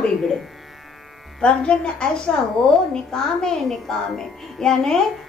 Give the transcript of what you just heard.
बिगड़े। पर जब ऐसा हो निकामे निकामे, यानी।